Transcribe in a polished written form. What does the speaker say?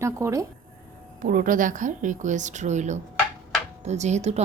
না করে পুরোটা দেখার রিকোয়েস্ট রইল। তো যেহেতু।